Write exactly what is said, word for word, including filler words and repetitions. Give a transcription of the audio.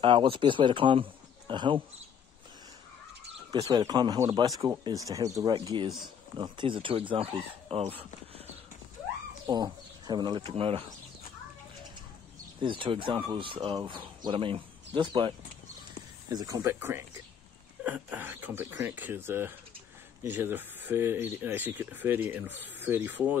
Uh, what's the best way to climb a hill? Best way to climb a hill on a bicycle is to have the right gears. Now, these are two examples of, or have an electric motor. These are two examples of what I mean. This bike is a compact crank. Compact crank is a, usually has a thirty, actually thirty and thirty-four.